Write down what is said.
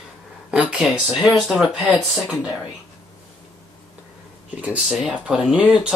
Okay, so here's the repaired secondary. You can see I've put a new